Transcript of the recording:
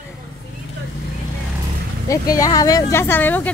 Es que ya sabemos que